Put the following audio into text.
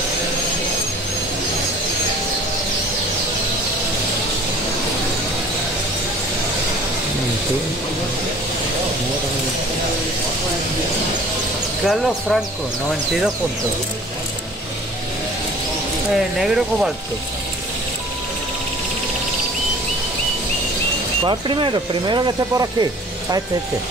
Carlos Franco, 92 puntos. Negro cobalto. ¿Cuál primero? Primero que esté por aquí. A este.